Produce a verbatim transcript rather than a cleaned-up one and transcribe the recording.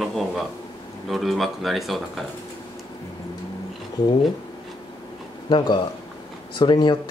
の方がロールうまくなりそうだから。お、なんかそれによっ